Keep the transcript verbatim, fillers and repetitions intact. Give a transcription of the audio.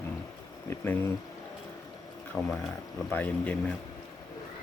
นิดนึง เข้ามาระบายเย็นๆนะครับ